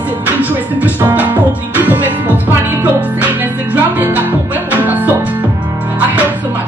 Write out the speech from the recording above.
Interest and pushed off that faulty, keep a mess most funny thoughts ain't less than drowning that when was that salt. I held so much.